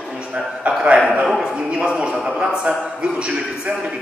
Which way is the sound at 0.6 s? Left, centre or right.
Right.